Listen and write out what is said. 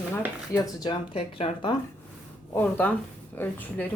Yazacağım tekrardan. Oradan ölçüleri.